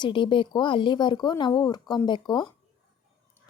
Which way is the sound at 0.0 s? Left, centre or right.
Left.